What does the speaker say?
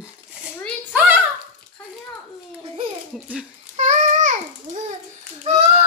Rita, can you help me?